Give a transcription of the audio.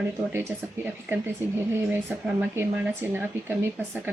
Te ca sabbe abhikkante sinde deve sabrahmake, mārasenā abhikkāmi passa.